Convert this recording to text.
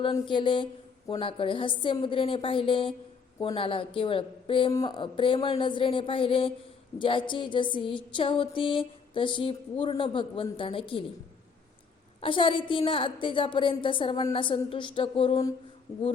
केले, कोणाकडे हास्यमुद्रेने पाहिले, कोणाला केवळ प्रेमळ नजरेने पाहिले. ज्याची जशी इच्छा होती तशी पूर्ण भगवंतानं केली. अशा रीतीनं अत्तेजापर्यंत सर्वांना संतुष्ट करून गुरु.